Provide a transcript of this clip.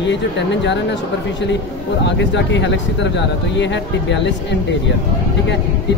ये जो टेंडन जा रहा है ना सुपरफिशियली और आगे से जाके हेलिक्स की तरफ जा रहा है, तो ये है टिबियालिस एंटीरियर, ठीक है।